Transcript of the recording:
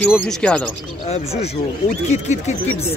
هو بجوج كيهضروا. بجوجهم، وذكي ذكي ذكي ذكي بزاف.